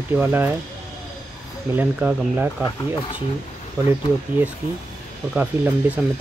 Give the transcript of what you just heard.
वाला है, मिलन का गमला है, काफ़ी अच्छी क्वालिटी होती है इसकी और काफ़ी लंबे समय।